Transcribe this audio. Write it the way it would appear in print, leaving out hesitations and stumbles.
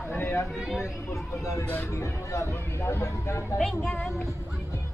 Vengan.